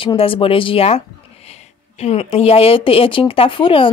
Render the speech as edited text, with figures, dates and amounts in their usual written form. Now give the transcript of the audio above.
Das bolhas de ar. E aí eu tinha que estar furando.